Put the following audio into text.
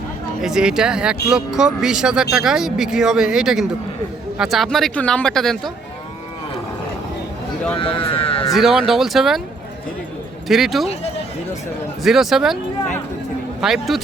এই যে এটা 1,20,000 টাকায় বিক্রি হবে এইটা কিন্তু। আচ্ছা, আপনার একটু নাম্বারটা দেন তো। 0177320752।